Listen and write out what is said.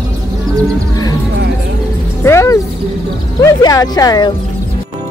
Rose, who's your child?